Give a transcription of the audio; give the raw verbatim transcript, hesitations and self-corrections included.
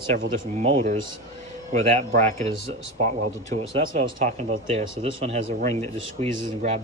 Several different motors where that bracket is spot welded to it. So that's what I was talking about there. So this one has a ring that just squeezes and grabs.